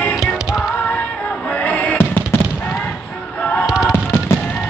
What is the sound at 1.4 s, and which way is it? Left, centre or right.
Music, centre.